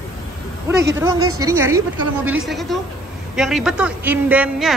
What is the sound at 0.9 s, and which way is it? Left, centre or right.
A woman's voice, centre.